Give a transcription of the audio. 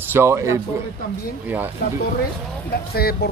So La torre también. La torre se